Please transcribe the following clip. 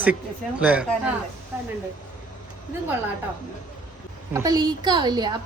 അല്ലേ? കനുണ്ട്. ഇതും കൊള്ളാട്ടോ. അപ്പൊ ലീക്ക് ആവില്ല.